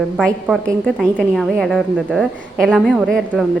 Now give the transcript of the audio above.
Bike பார்க்கிங்க்கு தனித்தனியாகவே இடம் இருந்தது. எல்லாமே ஒரே இடத்துல வந்து.